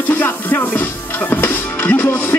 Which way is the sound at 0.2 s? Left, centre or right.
Left.